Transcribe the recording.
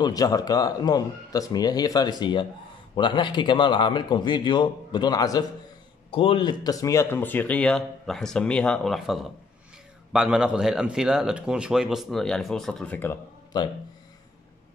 الجهركا، المهم تسمية هي فارسية. وراح نحكي كمان، راح أعمل لكم فيديو بدون عزف كل التسميات الموسيقية راح نسميها ونحفظها بعد ما ناخذ هاي الأمثلة لتكون شوي يعني في وصلت الفكرة. طيب.